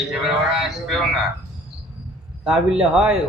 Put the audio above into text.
ওরা আসবেও না। তা বললে হয়।